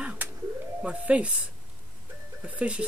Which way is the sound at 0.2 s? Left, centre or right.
Right.